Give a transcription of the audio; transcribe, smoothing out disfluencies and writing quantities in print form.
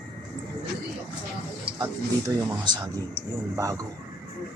At dito yung mga saging, yung bago.